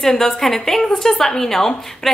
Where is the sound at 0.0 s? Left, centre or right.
Centre.